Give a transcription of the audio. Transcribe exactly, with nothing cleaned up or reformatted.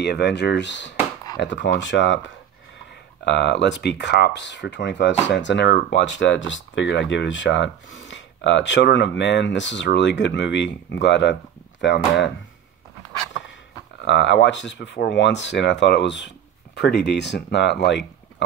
Avengers at the pawn shop. Uh, Let's Be Cops for twenty-five cents. I never watched that, just figured I'd give it a shot. Uh, Children of Men. This is a really good movie. I'm glad I found that. Uh, I watched this before once, and I thought it was pretty decent. Not like